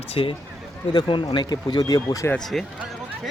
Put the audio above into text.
এই দেখুন অনেকে পুজো দিয়ে বসে আছে।